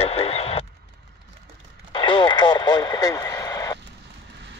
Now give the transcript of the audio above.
Please. 24.8.